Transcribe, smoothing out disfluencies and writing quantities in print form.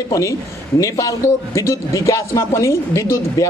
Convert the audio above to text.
पनि नेपालको विद्युत विकासमा पनि विद्युत।